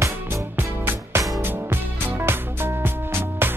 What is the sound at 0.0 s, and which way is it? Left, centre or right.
Music, right.